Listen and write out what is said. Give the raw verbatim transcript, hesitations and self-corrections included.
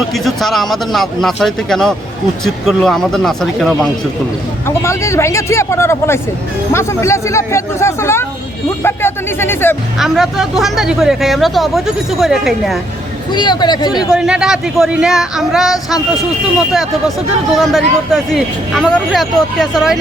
কিছু ছাড়া আমাদের নার্সারিতে কেন উচ্ছেদ করলো, আমাদের নার্সারি কেন ভাঙচুর করলো? আমাকে মাল জিনিস ভেঙে থুয়ে পরে ওরা পলাইছে। মাসুম পিলা ছিল, ফেরদুস ছিল, লুটপাট করে তো নিচে নিচে। আমরা তো দোকানদারি করে খাই, আমরা তো অবৈধ কিছু করে খাই না, চুরিও করে খাই। চুরি করি না, ডাকাতি করি না। আমরা শান্ত সুস্থ মতো এত বছর ধরে দোকানদারি করতেছি, আমাদের উপরে এত অত্যাচার হয়।